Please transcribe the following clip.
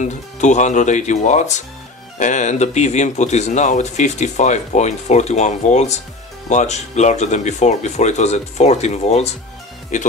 280 watts, and the PV input is now at 55.41 volts, much larger than before. Before it was at 14 volts. It